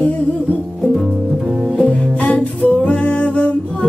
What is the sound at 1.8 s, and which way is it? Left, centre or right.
Music, left.